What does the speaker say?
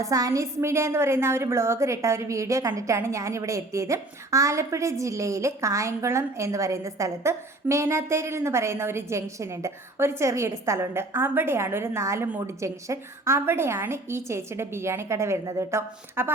സാനീസ് media എന്ന് പറയുന്ന ആ ഒരു ബ്ലോഗർ ഇട്ട ഒരു വീഡിയോ കണ്ടിട്ടാണ് ഞാനിവിടെ എത്തിയത്. ആലപ്പുഴ ജില്ലയിലെ കായംകുളം എന്ന് പറയുന്ന സ്ഥലത്ത് മേനാത്തേരിൽ എന്ന് പറയുന്ന ഒരു ജംഗ്ഷൻ ഉണ്ട്, ഒരു ചെറിയൊരു സ്ഥലമുണ്ട്. അവിടെയാണ് ഒരു 4 മൂട് ജംഗ്ഷൻ. അവിടെയാണ് ഈ ചേച്ചിയുടെ ബിരിയാണി കട വരുന്നത് കേട്ടോ. അപ്പോൾ